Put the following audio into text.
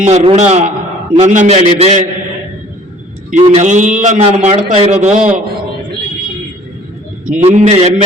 ನಿಮ್ಮ ಋಣ ನನ್ನ ಮೇಲಿದೆ. ಇವನ್ನೆಲ್ಲ ನಾನು ಮಾಡ್ತಾ ಇರೋದು ಮುಂದೆ.